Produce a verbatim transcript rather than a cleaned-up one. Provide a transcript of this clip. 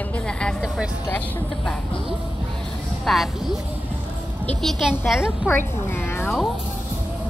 I'm gonna ask the first question to Papi. Papi, if you can teleport now,